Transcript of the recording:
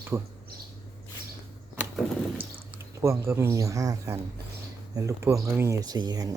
พ่วงก็มีอยู่ 5 คัน และลูกพ่วงก็มีอยู่ 4 คัน